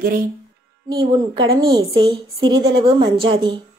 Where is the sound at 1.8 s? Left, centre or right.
Centre.